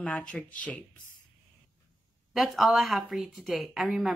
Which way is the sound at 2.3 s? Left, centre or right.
Centre.